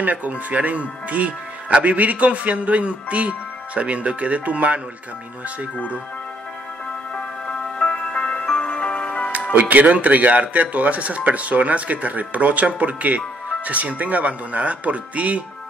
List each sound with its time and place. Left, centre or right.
0.0 s speech: right
7.4 s music: centre
9.5 s speech: right